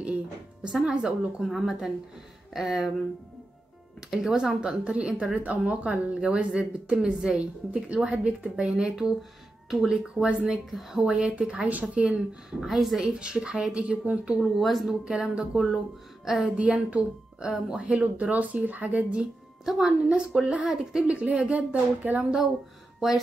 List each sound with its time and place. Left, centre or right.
0.7 s a woman's voice: centre
4.1 s a woman's voice: centre
4.5 s a woman's voice: centre
10.1 s a woman's voice: centre
10.7 s speech: centre
11.1 s speech: centre
12.5 s a woman's voice: centre
14.4 s speech: centre
15.0 s a woman's voice: centre
19.6 s a woman's voice: centre
21.1 s speech: right
22.9 s speech: centre